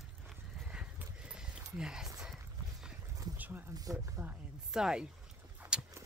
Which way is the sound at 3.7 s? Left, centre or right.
Right.